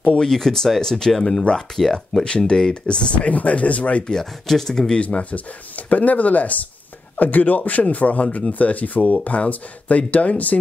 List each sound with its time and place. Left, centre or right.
0.3 s speech: centre
2.2 s speech: left
4.1 s speech: centre
4.9 s speech: left